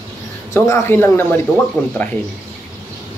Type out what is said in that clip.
So ang akin lang naman ito, huwag kontrahin.